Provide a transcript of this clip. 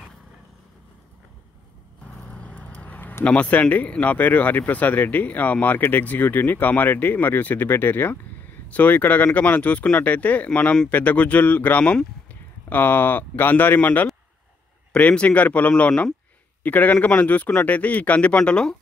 నమస్తే అండి, నా పేరు హరిప్రసాద్ రెడ్డి, మార్కెట్ ఎగ్జిక్యూటివ్ని, కామారెడ్డి మరియు సిద్దిపేట ఏరియా. సో ఇక్కడ కనుక మనం చూసుకున్నట్టయితే మనం పెద్దగుజ్జుల్ గ్రామం, గాంధారి మండల్, ప్రేమ్ సింగ్ గారి పొలంలో ఉన్నాం. ఇక్కడ కనుక మనం చూసుకున్నట్టయితే ఈ కంది పంటలో